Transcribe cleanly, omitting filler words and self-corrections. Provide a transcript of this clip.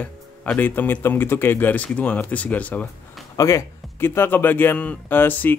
Ada hitam-hitam gitu kayak garis gitu, nggak ngerti sih garis apa. Oke, kita ke bagian si